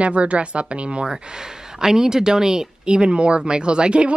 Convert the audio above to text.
Never dress up anymore. I need to donate even more of my clothes. I gave